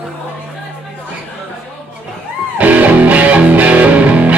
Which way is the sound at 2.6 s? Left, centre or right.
Right.